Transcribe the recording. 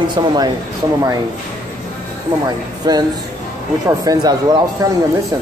Some of my friends, which are friends as well, I was telling them, listen.